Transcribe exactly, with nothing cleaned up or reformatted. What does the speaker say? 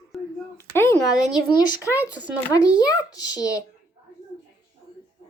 Ej, no ale nie w mieszkańców, no wariacie.